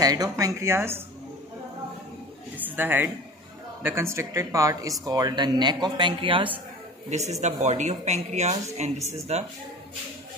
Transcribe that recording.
Head of pancreas. This is the head. The constricted part is called the neck of pancreas. This is the body of pancreas and this is the